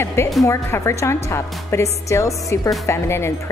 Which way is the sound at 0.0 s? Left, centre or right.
Left.